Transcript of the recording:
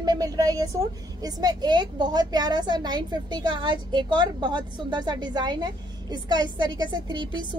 में मिल रहा है ये सूट। इसमें एक बहुत प्यारा सा 950 का आज एक और बहुत सुंदर सा डिजाइन है इसका। इस तरीके से 3 पीस।